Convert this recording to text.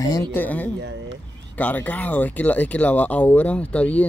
Gente, cargado, es que la ahora está bien.